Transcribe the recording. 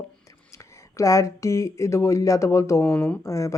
Clarity ഇത് ഇല്ലാത്ത പോലെ തോന്നും.